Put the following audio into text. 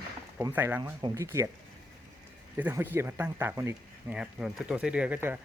ผมใส่รังไว้ผมขี้เกียจ จะต้องขี้เกียจมาตั้งตากมันอีกนะครับส่วนตัวไส้เดือนก็จะ